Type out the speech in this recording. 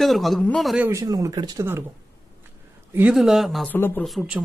இருக்கும். அதுக்கு இன்னும் நிறைய விஷயங்கள் உங்களுக்கு கிடைச்சிட்டு தான் இருக்கும். இதில் நான் சொல்ல போகிற சூட்சம்.